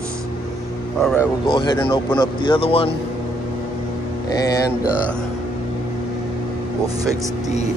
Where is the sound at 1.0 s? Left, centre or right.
Centre.